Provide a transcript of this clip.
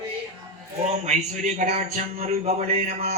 ஓம் ஐஸ்வர்ய கடாட்சம் அருள்பவளே நம.